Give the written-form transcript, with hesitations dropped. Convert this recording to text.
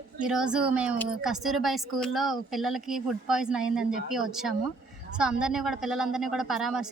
ఈరోజు మేము కస్తూరిబాయి స్కూల్లో పిల్లలకి ఫుడ్ పాయిజన్ అయిందని చెప్పి వచ్చాము. సో అందరినీ కూడా, పిల్లలందరినీ కూడా.